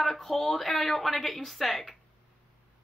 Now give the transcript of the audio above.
A cold and I don't want to get you sick.